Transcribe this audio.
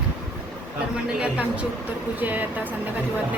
तर मंडळी, आता आमची उत्तर पूजा आहे. आता संध्याकाळची वाजले.